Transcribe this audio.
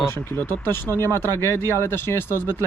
8 kg. To też no nie ma tragedii, ale też nie jest to zbyt